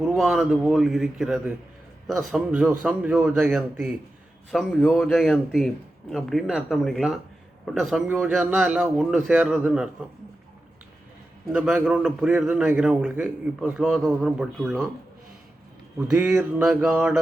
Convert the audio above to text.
உருவானது போல் இருக்கிறது. சம்யோஜயந்தி சம்யோஜயந்தி அப்படின்னு அர்த்தம் பண்ணிக்கலாம். பட் சம்யோஜன்னா எல்லாம் ஒன்று சேர்றதுன்னு அர்த்தம். இந்த பேக்ரவுண்டை புரியறதுன்னு நினைக்கிறேன் உங்களுக்கு. இப்போ ஸ்லோகத்தை ஒருத்தரம் படிச்சுடலாம். உதீர்ணகாட.